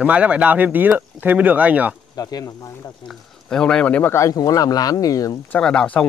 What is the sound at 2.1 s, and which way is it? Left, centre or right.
Speech, left.